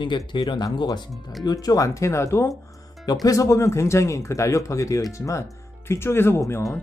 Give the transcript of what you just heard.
게 되려 난 것 같습니다. 이쪽 안테나도 옆에서 보면 굉장히 날렵하게 되어 있지만 뒤쪽에서 보면